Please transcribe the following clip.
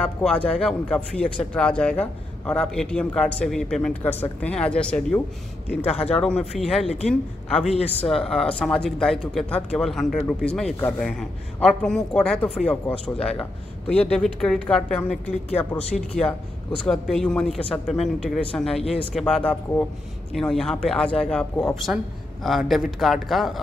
आपको आ जाएगा, उनका फ़ी एक्सेट्रा आ जाएगा और आप ATM card से भी पेमेंट कर सकते हैं। As I said you, इनका हज़ारों में फ़ी है, लेकिन अभी इस सामाजिक दायित्व के तहत केवल 100 रुपीज़ में ये कर रहे हैं और प्रोमो कोड है तो free of cost हो जाएगा। तो ये debit credit card पे हमने क्लिक किया, प्रोसीड किया। उसके बाद पेयू मनी के साथ पेमेंट इंटीग्रेशन है ये। इसके बाद आपको यहाँ पे आ जाएगा आपको option debit card का।